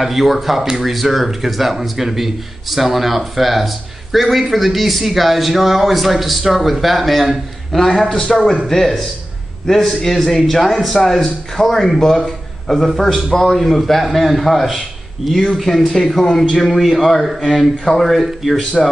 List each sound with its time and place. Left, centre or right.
0.0 s a man's voice: centre
16.6 s speech: centre